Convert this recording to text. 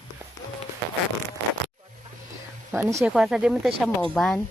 Wa na siya kwarta, di man ta siya mauban.